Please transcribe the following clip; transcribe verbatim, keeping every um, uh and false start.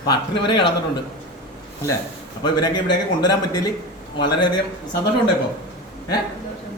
പട്ടിണി വരെ കിടന്നിട്ടുണ്ട് അല്ലേ? അപ്പോൾ ഇവരൊക്കെ ഇവിടെയൊക്കെ കൊണ്ടുവരാൻ പറ്റിയതിൽ വളരെയധികം സന്തോഷമുണ്ട് ഇപ്പോൾ. ഏഹ്.